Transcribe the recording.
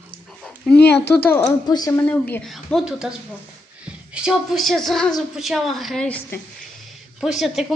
Ні, тут Пуся мене вб'є. Вот тут збоку. Все, Пуся зразу почала гризти. Пуся, ти.